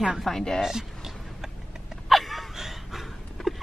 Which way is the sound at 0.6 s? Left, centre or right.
Centre.